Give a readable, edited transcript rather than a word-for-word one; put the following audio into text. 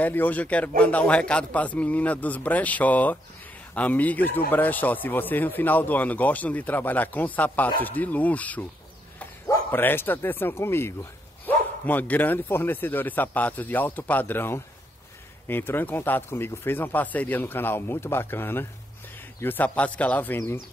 E hoje eu quero mandar um recado para as meninas dos brechó, amigas do brechó. Se vocês no final do ano gostam de trabalhar com sapatos de luxo, presta atenção comigo. Uma grande fornecedora de sapatos de alto padrão entrou em contato comigo, fez uma parceria no canal muito bacana. E os sapatos que ela vende